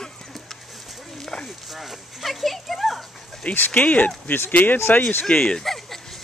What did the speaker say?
I can't get up. He's scared. If you're scared, say you're scared.